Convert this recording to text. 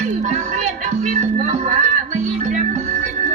จากเรียนอังกฤษบอกว่าไม่อินแล้ว